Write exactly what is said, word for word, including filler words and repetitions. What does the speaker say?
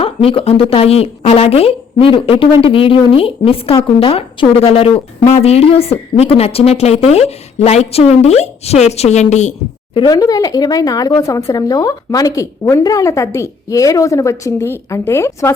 మీకు అందుతాయి. అలాగే మీరు ఎటువంటి వీడియోని మిస్ కాకుండా చూడగలరు. మా వీడియోస్ మీకు నచ్చినట్లయితే లైక్ చేయండి, షేర్ చేయండి. రెండు వేల ఇరవై నాలుగో సంవత్సరంలో మనకి ఉండ్రాళ్ల తద్ది ఏ రోజున వచ్చింది అంటే.